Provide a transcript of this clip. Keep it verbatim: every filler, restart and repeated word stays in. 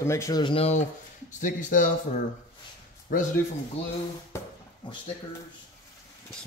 To make sure there's no sticky stuff or residue from glue or stickers.